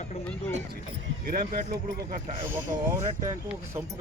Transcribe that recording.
అక్కడ ముందు గిరంపేటలో ఇప్పుడు ఒక over head tank, ఒక సంపు.